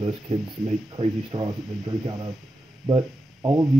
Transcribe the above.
Those kids make crazy straws that they drink out of. But all of